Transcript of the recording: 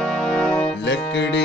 लकड़ी।